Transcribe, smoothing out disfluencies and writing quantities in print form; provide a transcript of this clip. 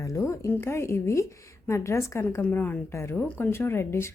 ఇంకా ఇవి మద్రాస్ కనకాంబరం అంటారు, కొంచెం రెడ్డిష్.